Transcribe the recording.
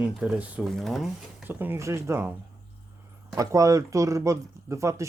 Interesują. Co tu mi Grześ dał? Aquael Turbo.